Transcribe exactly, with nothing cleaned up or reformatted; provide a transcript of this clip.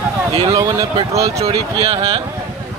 इन लोगों ने पेट्रोल चोरी किया है।